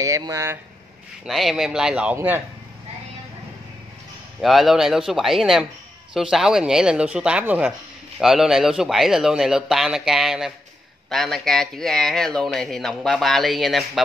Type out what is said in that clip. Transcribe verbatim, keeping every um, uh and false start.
Em nãy em em lai lộn ha. Rồi lô này lô số bảy anh em. Số sáu em nhảy lên lô số tám luôn hả. Rồi lô này lô số bảy là lô này lô Tanaka anh em. Tanaka chữ A ha, lô này thì nòng ba mươi ba ly nha anh em.